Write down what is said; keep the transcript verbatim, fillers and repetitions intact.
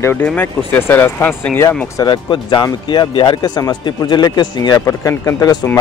ड्योढ़ी में कुशेश्वर स्थान सिंघिया मुख्य सड़क को जाम किया। बिहार के समस्तीपुर जिले के सिंघिया प्रखंड के अंतर्गत।